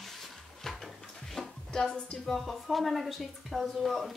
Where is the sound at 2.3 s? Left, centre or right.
Centre.